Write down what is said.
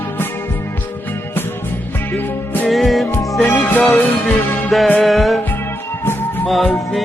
Sildim seni kalbimde. Mazi.